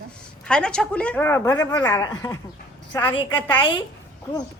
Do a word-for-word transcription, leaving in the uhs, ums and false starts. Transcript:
हाय ना छकुले? हो, बरोबर आला. सारिका ताई खूप.